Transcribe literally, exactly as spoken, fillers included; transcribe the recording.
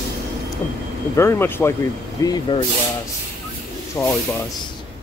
Very much likely the very last trolley bus.